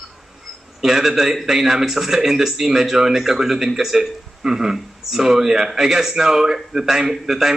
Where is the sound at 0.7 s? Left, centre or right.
Centre.